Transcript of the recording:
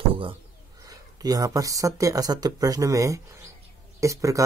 होगा। तो यहाँ पर सत्य असत्य प्रश्न में इस प्रकार।